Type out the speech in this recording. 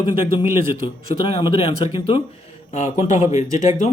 কিন্তু একদম মিলে যেত। সুতরাং আমাদের অ্যান্সার কিন্তু কোনটা হবে, যেটা একদম।